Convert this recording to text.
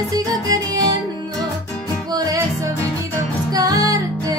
Sigo queriendo y por eso he venido a buscarte.